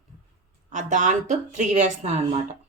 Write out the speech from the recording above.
దాంతో 3 వేస్తున్నాను అనమాట.